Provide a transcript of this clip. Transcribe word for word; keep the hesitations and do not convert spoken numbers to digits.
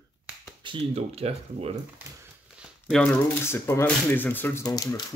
Puis d'autres cartes, voilà. Les Honor Rules, c'est pas mal les inserts dont je me fous.